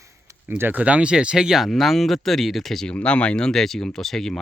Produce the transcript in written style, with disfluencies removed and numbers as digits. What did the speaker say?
이제 그 당시에 색이 안 난 것들이 이렇게 지금 남아 있는데 지금 또 색이